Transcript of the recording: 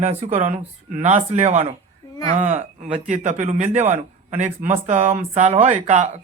શું કરવાનું? નાસ લેવાનો. હા, વચ્ચે તપેલું મેલ દેવાનું અને એક મસ્ત આમ સાલ હોય.